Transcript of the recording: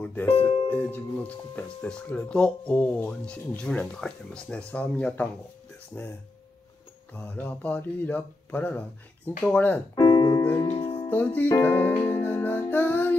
です。自分の作ったやつですけれど、2010年と書いてありますね。サーミア単語ですね。タラパリラパララン。イントロがね、